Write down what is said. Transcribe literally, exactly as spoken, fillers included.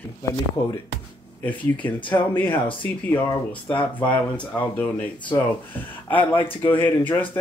Let me quote it. If you can tell me how C P R will stop violence, I'll donate. So I'd like to go ahead and address that.